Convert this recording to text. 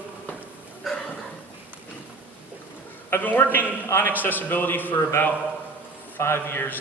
I've been working on accessibility for about 5 years.